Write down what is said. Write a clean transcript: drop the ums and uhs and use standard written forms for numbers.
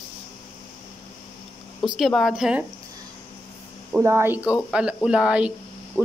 उसके बाद है उलाइक।